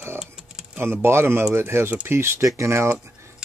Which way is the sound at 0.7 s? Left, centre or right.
Right.